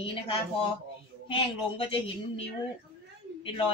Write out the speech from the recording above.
นี้นะคะ พอแห้งลงก็จะเห็นนิ้ว เป็นรอย